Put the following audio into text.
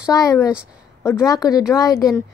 Cyrus, or Draco the Dragon.